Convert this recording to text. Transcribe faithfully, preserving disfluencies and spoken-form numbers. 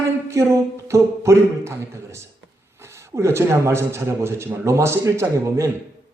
하나님께로부터 버림을 당했다 그랬어요. 우리가 전에 한 말씀 찾아보셨지만 로마서 일 장에 보면.